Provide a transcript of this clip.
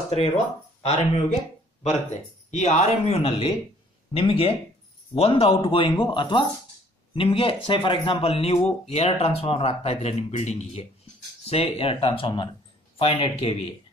ಹತ್ರ ಇರುವ RMUಗೆ ಬರುತ್ತೆ. ಈ RMUನಲ್ಲಿ ನಿಮಗೆ ಒಂದು ಔಟ್ ಗೋಯಿಂಗು ಅಥವಾ ನಿಮಗೆ say for example ನೀವು ಎರಡು ಟ್ರಾನ್ಸ್ಫಾರ್ಮರ್ ಹಾಕ್ತಾ ಇದ್ರೆ ನಿಮ್ಮ ಬಿಲ್ಡಿಂಗಿಗೆ, ಸೇ ಎರಡು ಟ್ರಾನ್ಸ್ಫಾರ್ಮರ್ 500 kVA.